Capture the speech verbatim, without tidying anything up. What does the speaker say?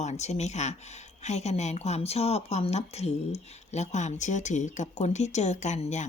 ใช่ไหมคะ ให้คะแนนความชอบความนับถือ และความเชื่อถือกับคนที่เจอกันอย่าง